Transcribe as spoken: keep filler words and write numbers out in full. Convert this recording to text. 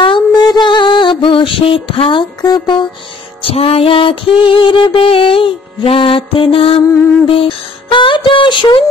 আমরা বসে থাকবো, ছায়া ঘিরবে, রাত নামবে, আজ।